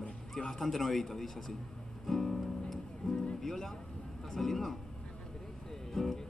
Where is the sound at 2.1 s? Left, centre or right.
Centre.